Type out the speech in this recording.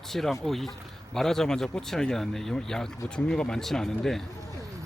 꽃이랑 말하자마자 꽃이랑 이게 났네. 야, 뭐 종류가 많지는 않은데.